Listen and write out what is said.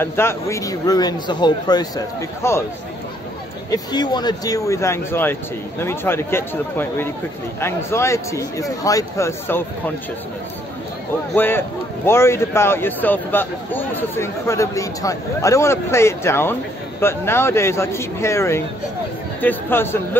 And that really ruins the whole process, because if you want to deal with anxiety, let me try to get to the point really quickly. Anxiety is hyper self-consciousness. We're worried about yourself, about all sorts of incredibly tight. I don't want to play it down, but nowadays I keep hearing this person